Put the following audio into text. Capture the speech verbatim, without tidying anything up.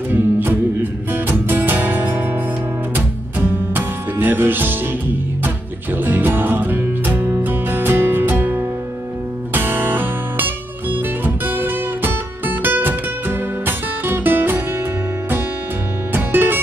Strangers that never see the killing heart.